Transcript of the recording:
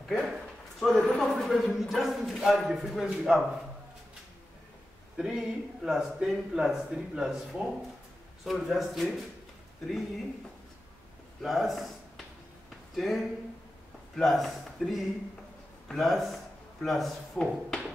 Okay? So the total frequency, we just need to add the frequency we have. 3 plus 10 plus 3 plus 4. So just say 3 plus 10 plus 3 plus 4.